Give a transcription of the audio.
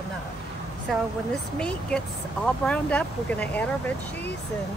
So when this meat gets all browned up, we're going to add our veggies and